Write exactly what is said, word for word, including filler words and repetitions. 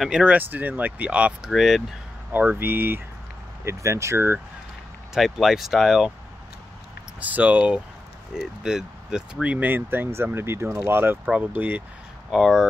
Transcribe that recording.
I'm interested in like the off-grid R V adventure type lifestyle. So the, the three main things I'm gonna be doing a lot of probably are